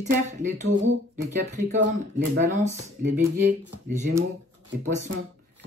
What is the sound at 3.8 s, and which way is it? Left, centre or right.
Speech, right.